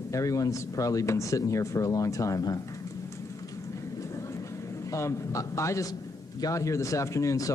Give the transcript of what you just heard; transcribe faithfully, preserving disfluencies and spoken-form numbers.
Everyone's probably been sitting here for a long time, huh? Um, I, I just got here this afternoon, so.